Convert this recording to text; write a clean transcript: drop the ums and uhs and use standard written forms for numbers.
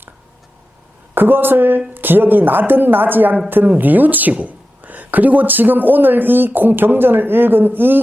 그것을 기억이 나든 나지 않든 뉘우치고, 그리고 지금 오늘 이 경전을 읽은 이